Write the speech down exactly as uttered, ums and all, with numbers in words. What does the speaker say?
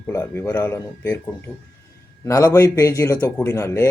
వివరాలను పేర్కొంటూ నలభై పేజీలతో కూడిన లేఖ.